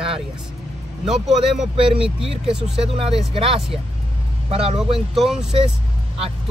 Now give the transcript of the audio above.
Áreas. No podemos permitir que suceda una desgracia para luego entonces actuar.